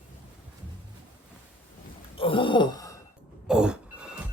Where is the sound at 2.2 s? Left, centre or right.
Centre.